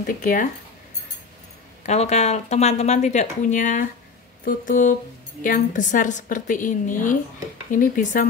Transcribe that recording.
Cantik ya. Kalau teman-teman tidak punya tutup yang besar seperti ini bisa